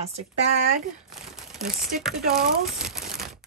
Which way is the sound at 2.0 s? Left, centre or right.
Centre.